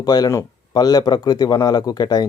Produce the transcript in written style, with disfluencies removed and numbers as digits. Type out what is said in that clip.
రూపాయలను పల్లె ప్రకృతి వనాలకు కేటాయించారు.